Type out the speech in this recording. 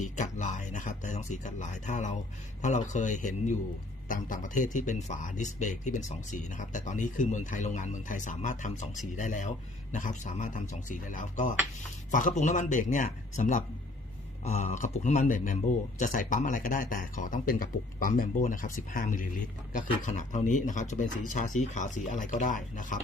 กัดลายนะครับแต่สองสีกัดลายถ้าเราเคยเห็นอยู่ตามต่างประเทศที่เป็นฝาดิสเบรกที่เป็น 2 สีนะครับ แต่ตอนนี้คือเมืองไทยโรงงานเมืองไทยสามารถทำสองสีได้แล้วนะครับ สามารถทำสองสีได้แล้ว ก็ฝากระปุกน้ำมันเบรกเนี่ยสำหรับ กระปุกน้ำมันเบรก Brembo จะใส่ปั๊มอะไรก็ได้แต่ขอต้องเป็นกระปุกปั๊ม Brembo นะครับ 15มิลลิลิตรก็คือขนาดเท่านี้นะครับ จะเป็นสีชาสีขาวสีอะไรก็ได้นะครับ